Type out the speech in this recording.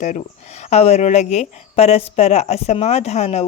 ಅವರೊಳಗೆ ಪರಸ್ಪರ ಅಸಮಾಧಾನವು.